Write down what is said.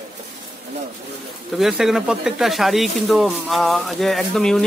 তো ভিউয়ার্স, এখানে প্রত্যেকটা শাড়ি কিন্তু যে একদম ইউনিক।